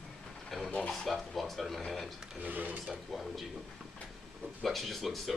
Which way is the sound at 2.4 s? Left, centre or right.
Right.